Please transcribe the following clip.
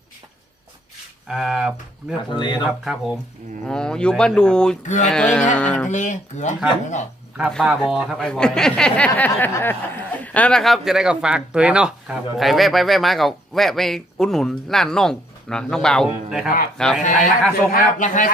เนื้อปูครับครับผม อ๋ออยู่บ้านดู เกลือตัวนะอาหารทะเลเกลือ ครับ เนาะ ครับบ้าบอครับไอ้บอย นะครับ จะได้ก็ฝากตัวเนาะ ครับผม ใครแวะไปแวะมาก็แวะไปอุดหนุนร้านน้องเนาะน้องเบา ได้ครับ ครับ ขายราคาส่งครับ ราคา